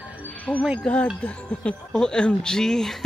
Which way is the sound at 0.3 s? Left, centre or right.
Left.